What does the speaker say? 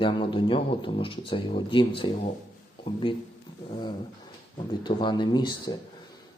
Йдемо до нього, тому що це його дім, це його обітоване місце.